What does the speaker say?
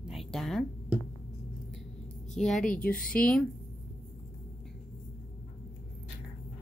Like that. Here you see.